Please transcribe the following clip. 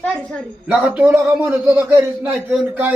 Sorry sorry. लगा तो लगा म्हणत होता घरीच नाही तर काय.